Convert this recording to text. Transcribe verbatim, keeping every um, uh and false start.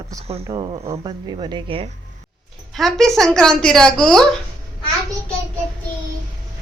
ಹಾಕಿಸ್ಕೊಂಡು ಬಂದ್ವಿ ಮನೆಗೆ. Happy Sankranti Raghu. Happy Sankranti.